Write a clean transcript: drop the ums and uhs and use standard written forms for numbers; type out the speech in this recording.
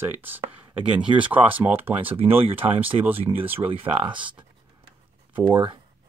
Eighths. Again, here's cross multiplying. So if you know your times tables, you can do this really fast. 4.